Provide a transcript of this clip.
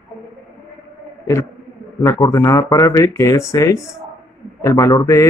La coordenada para B, que es 6, el valor de